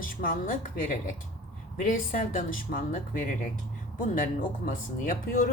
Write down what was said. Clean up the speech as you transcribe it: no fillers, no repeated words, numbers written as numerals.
Danışmanlık vererek, bireysel danışmanlık vererek bunların okumasını yapıyorum.